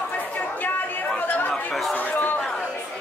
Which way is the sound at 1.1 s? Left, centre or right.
Left.